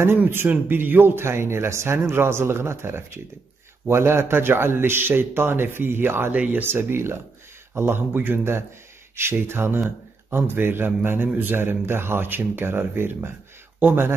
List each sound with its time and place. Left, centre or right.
0.2 s speech: right
6.3 s speech: right
6.7 s a man's voice: right